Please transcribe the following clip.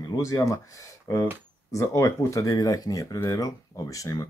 Iluzijama. Za ovaj puta David Icke nije predebel, obično ima.